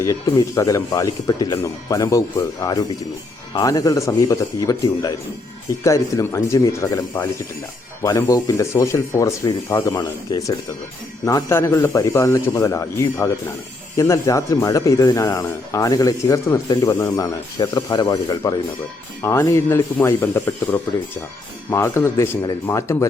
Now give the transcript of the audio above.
8 metre അകലം പാലിക്കപ്പെട്ടില്ലെന്നും വനംവകുപ്പ് ആരോപിക്കുന്നു. ആനകളുടെ സമീപത്ത് തീവട്ടിയുണ്ടായിരുന്നു. ഇക്കാര്യത്തിലും 5 മീറ്റർ അകലം പാലിച്ചിട്ടില്ല. വനം വകുപ്പിന്റെ സോഷ്യൽ ഫോറസ്ട്രി വിഭാഗമാണ് കേസെടുത്തത്. നാട്ടാനകളുടെ പരിപാലന ചുമതല ഈ വിഭാഗത്തിനാണ്. എന്നാൽ രാത്രി മഴ പെയ്തതിനാലാണ് ആനകളെ ചേർത്ത് നിർത്തേണ്ടി വന്നതെന്നാണ് ക്ഷേത്ര ഭാരവാഹികൾ പറയുന്നത്. ആനയെഴുന്നള്ളിപ്പുമായി ബന്ധപ്പെട്ട് പുറപ്പെടുവിച്ച മാർഗനിർദ്ദേശങ്ങളിൽ മാറ്റം.